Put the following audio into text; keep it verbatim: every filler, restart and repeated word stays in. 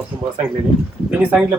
तुम्हाला सांगितलेले. त्यांनी सांगितलं.